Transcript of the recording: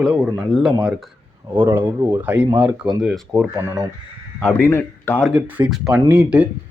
ஒரு நல்ல மார்க், ஓரளவுக்கு ஒரு ஹை மார்க் வந்து ஸ்கோர் பண்ணணும் அப்படின்னு டார்கெட் ஃபிக்ஸ் பண்ணிவிட்டு.